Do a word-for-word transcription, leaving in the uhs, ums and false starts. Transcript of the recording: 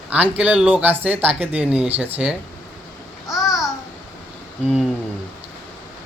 আঙ্কেলের লোক আছে, তাকে দিয়ে নিয়ে এসেছে। ও। হুম।